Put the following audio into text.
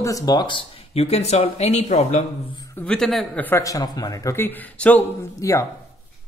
This box, you can solve any problem within a fraction of a minute. Okay, so yeah.